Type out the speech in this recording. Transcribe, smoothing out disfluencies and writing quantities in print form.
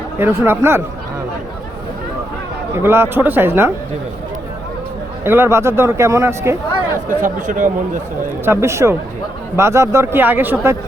এ রসুন আপনার? এগুলা ছোট সাইজ না? এগুলার বাজার দর কেমন আজকে? আজকে 2600 টাকা মন যাচ্ছে ভাই। 2600। বাজার দর কি আগের সপ্তাহের?